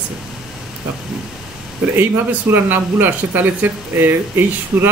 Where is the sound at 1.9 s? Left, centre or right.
Right.